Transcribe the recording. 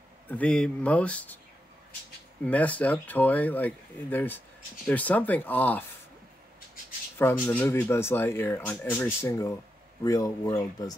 The most messed up toy, like there's something off from the movie Buzz Lightyear on every single real world Buzz.